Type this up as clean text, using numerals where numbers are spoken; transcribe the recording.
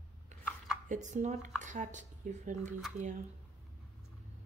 It's not cut evenly here.